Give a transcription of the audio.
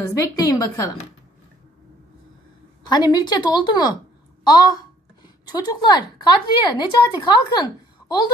Bekleyin bakalım. Hani Mirket oldu mu? Ah! Çocuklar, Kadriye, Necati kalkın. Oldu.